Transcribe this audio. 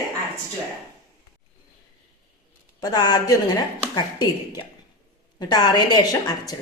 അരച്ചിട്ട് വരാം. അപ്പോൾ അത് ആദ്യം ഒന്നിങ്ങനെ കട്ട് ചെയ്ത് വയ്ക്കാം. എന്നിട്ട് ആറിയതിന്റെ ശേഷം അരച്ചെടുക്കാം.